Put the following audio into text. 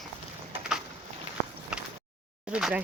Rudrani.